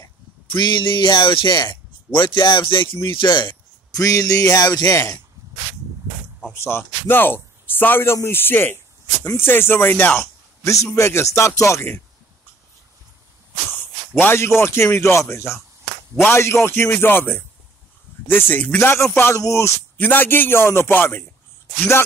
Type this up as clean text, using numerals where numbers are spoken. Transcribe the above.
Please leave have a chance. What to have a community service. Please leave have a chance. I'm sorry. No, sorry don't mean shit. Let me tell you something right now. This is Rebecca. Stop talking. Why are you going to Kimmy's office? Huh? Why are you going to Kimmy's office? Listen, if you're not going to follow the rules, you're not getting your own apartment. You're not.